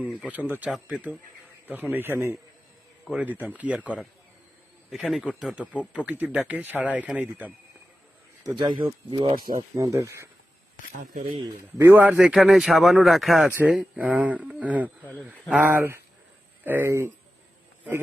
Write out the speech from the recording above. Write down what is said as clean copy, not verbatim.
প্রচন্ড চাপ পেত, তখন এইখানে করে দিতাম। কি আর করার, এখানেই করতে হতো। প্রকৃতির ডাকে সারা এখানেই দিতাম। তো যাই হোক ভিউয়ার্স, আপনাদের ভিউয়ার্স এখানে সাবানও রাখা আছে। আর এই।